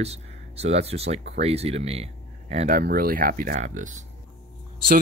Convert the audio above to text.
So that's just like crazy to me, and I'm really happy to have this. So